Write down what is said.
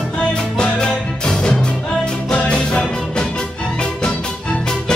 Em playback, em playback.